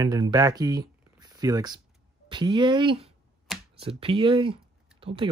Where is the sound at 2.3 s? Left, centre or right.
Centre.